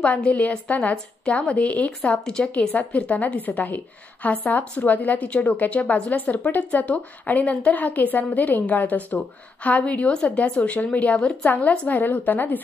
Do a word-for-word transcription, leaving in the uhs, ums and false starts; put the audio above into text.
बांधलेले असतानाच त्यामध्ये एक साप तिच्या केसात फिरताना दिसत आहे. हा साप सुरुवातीला तिच्या डोक्याच्या बाजूला सरपटत जातो आणि नंतर हा केसांमध्ये रेंगाळत असतो. हा व्हिडिओ सध्या सोशल मीडियावर चांगलाच व्हायरल होताना दिसत.